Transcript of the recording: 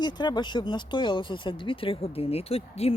Мені треба, щоб настоялося це 2-3 години. І тоді.